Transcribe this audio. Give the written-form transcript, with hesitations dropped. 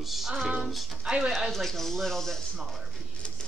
Potatoes. I'd like a little bit smaller peas.